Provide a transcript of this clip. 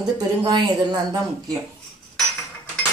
வந்து பெருங்காயம் இதெல்லாம் தான் முக்கியம்.